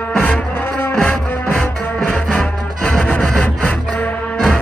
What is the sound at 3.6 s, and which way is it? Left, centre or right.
Music, left.